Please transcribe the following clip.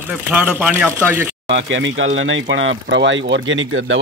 આપણે ફ્લડ પાણી આપતા હોઈએ. કેમિકલ નહીં પણ પ્રવાહી ઓર્ગેનિક દવા.